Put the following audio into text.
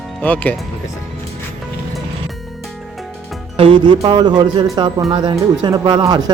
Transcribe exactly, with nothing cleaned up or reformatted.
Okay. Okay sir. ఈ Deepavali wholesale shop ఉన్నదండి హుసేనపాలెం హర్ష.